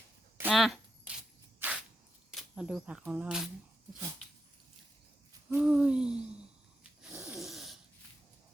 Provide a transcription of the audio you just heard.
มาดูผักของเรานะผู้ชม อุ้ย